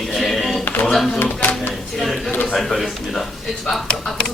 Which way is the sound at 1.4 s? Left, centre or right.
Left.